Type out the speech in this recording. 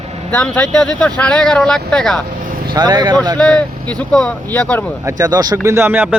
দাম চাইতে আছি তো 11.5 লাখ টাকা। 11.5 লাখ। বসলে কিছু ইয়ে করবো। আচ্ছা দর্শক বিন্দু, আমি আপনাদের।